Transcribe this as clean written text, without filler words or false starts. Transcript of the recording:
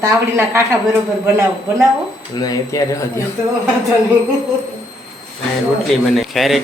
તાવડીના કાંઠા બરોબર બનાવો બનાવો. ના, અત્યારે રહેવા દ્યો. તો વાંધો નહીં. આ રોટલી બને. ખેરે.